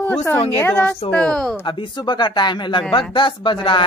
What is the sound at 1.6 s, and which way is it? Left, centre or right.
A man's voice, centre.